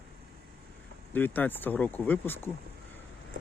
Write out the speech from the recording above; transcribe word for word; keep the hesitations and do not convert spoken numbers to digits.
дев'ятнадцятого року випуску.